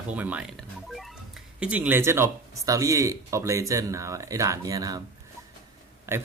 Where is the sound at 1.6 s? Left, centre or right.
Centre.